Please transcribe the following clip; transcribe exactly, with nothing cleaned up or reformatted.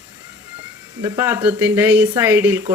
ഇത് പാത്രത്തിന്റെ ഈ സൈഡിൽ.